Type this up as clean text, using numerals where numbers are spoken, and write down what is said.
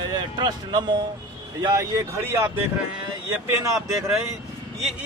Trust नमो, या ये घड़ी आप देख रहे हैं, ये पेन आप देख रहे हैं, ये।